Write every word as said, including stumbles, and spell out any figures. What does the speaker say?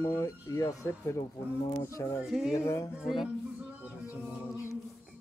Iba a hacer, pero por no echar a Sí, tierra ahora, por eso no lo hice.